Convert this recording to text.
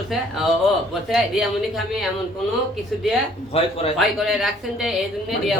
ও বলছে রিয়ামণিকে আমি এমন কোনো কিছু দিয়ে ভয় করে রাখছেন যে এই জন্য রিয়া।